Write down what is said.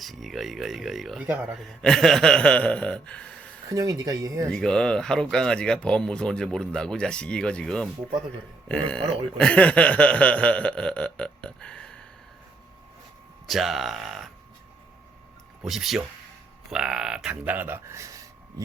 이거. 네가 가라 그냥. 큰형이 네가 이해해야지. 이거 하루 강아지가 범 무서운 줄 모른다고 이 자식이 이거 지금. 못 봐서 그래. 오늘 바로 어릴 거야. 자, 보십시오. 와, 당당하다.